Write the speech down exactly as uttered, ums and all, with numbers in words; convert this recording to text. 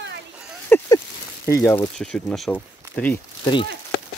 И я вот чуть-чуть нашел. Три, три.